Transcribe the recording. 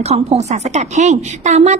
ของผงสารสกัดแห้งตามมา